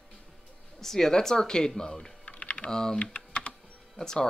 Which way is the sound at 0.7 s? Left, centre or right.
Centre.